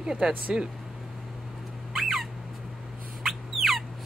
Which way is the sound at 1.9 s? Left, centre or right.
Centre.